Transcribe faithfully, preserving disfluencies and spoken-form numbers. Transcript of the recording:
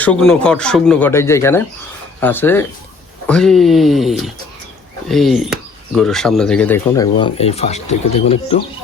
শুকনো খট, শুকনো খট এই যে এখানে আছে। ওই এই গরুর সামনে থেকে দেখুন এবং এই ফার্স্ট থেকে দেখুন একটু।